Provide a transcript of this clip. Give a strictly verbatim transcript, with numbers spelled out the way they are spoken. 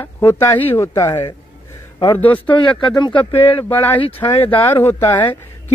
होता ही होता है। और दोस्तों, यह कदम का पेड़ बड़ा ही छायादार होता है।